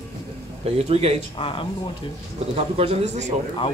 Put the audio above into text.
Pay your 3 gauge. I'm going to. Put the top 2 cards in this soul. I